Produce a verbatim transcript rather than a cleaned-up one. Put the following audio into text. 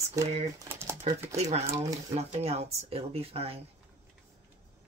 Square, perfectly round, nothing else. It'll be fine.